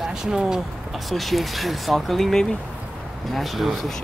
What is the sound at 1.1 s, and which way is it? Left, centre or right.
Speech, centre.